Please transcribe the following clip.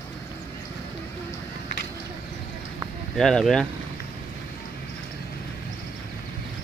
יאללה, ביה.